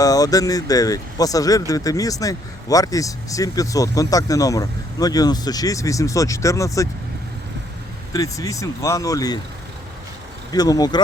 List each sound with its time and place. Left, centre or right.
0.0 s speech: centre
8.1 s speech: centre
10.5 s speech: centre